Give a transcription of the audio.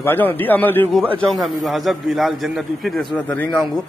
ဘာကြောင့်ဒီအမလ်တွေကိုပဲအကြောင်းခံပြီးတော့ ဟာဇတ်ဘီလာလ်ဂျန်နတီဖြစ်တယ်ဆိုတဲ့သတင်းကောင်းကို